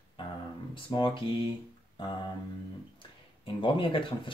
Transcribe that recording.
Smaakie, en waarmee ek dit gaan.